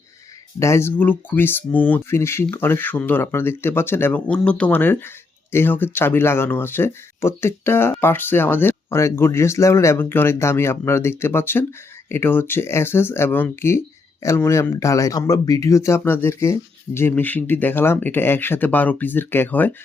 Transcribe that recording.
ডাইসগুলো খুবই smooth, finishing অনেক সুন্দর আপনারা দেখতে পাচ্ছেন এবং উন্নত মানের এই হকের চাবি লাগানো আছে। প্রত্যেকটা পার্টসে আমাদের অনেক গর্জিয়াস লেভেলের এবং কি অনেক দামি আপনারা দেখতে পাচ্ছেন। এটা হচ্ছে এসএস এবং কি অ্যালুমিনিয়াম ঢালাই। আমরা ভিডিওতে আপনাদেরকে যে মেশিনটি দেখালাম এটা একসাথে 12 পিসের কেক হয়।